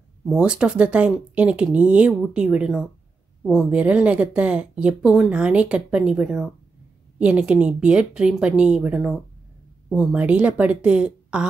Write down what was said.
Most of the time எனக்கு நீயே ஊட்டி விடணும். உன் விரல் நகத்தை எப்பவும் நானே கட் பண்ணி விடணும். எனக்கு நீ பியர்ட் ட்ரீம் பண்ணி விடணும். உன் மடியில் படுத்து.